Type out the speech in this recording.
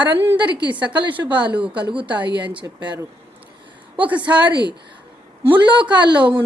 వారందరికీ సకల శుభాలు కలుగుతాయి అని చెప్పారు. ఒకసారి ముల్లోకాల్లో.